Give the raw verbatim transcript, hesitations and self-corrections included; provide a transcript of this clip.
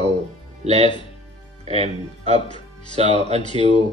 Left and up. So until.